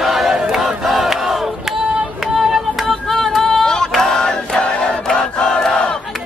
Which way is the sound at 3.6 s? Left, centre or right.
Left.